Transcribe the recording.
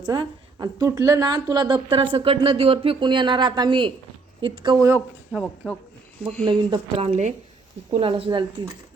आणि तुटलं ना तुला दप्तरासकट नदीवर फेकून येणार आता मी. इतकं हो, हे बघ, हे बघ, बघ, नवीन दप्तर आणले. कुणाला सुद्धा ती.